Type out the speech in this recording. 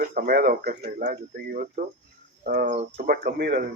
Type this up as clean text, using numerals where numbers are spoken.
ಸಮಯದ ಅವಕಾಶ ಇಲ್ಲ. ಜೊತೆಗೆ ಇವತ್ತು ತುಂಬ ಕಮ್ಮಿ ಇರೋದ್ರಿಂದ.